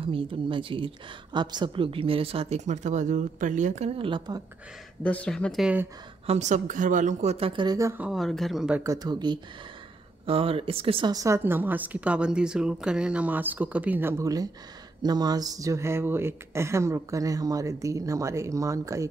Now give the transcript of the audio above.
हमीदुन मजीद। आप सब लोग भी मेरे साथ एक मरतबा ज़रूर पढ़ लिया करें। अल्लाह पाक 10 रहमतें हम सब घर वालों को अता करेगा और घर में बरकत होगी। और इसके साथ साथ नमाज की पाबंदी ज़रूर करें, नमाज को कभी ना भूलें। नमाज जो है वो एक अहम रुकन है हमारे दीन, हमारे ईमान का एक।